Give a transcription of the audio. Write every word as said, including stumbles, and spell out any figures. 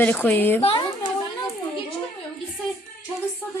Böyle koyayım. Ben oynamıyorum. Geçiremiyorum. Gitse çalışsa da.